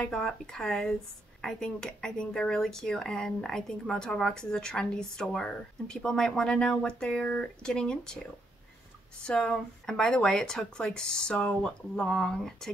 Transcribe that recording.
I got because I think they're really cute, and I think Motelrox is a trendy store and people might want to know what they're getting into. So, and by the way, it took like so long to